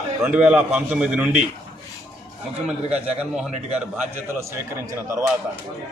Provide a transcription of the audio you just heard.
2019 నుండి ముఖ్యమంత్రిగా జగన్మోహన్ రెడ్డి గారు బాధ్యతలు స్వీకరించిన తర్వాత.